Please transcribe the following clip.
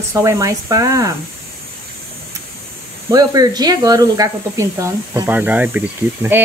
Sol é mais pra... Bom, eu perdi agora o lugar que eu tô pintando. Papagaio, periquito, né?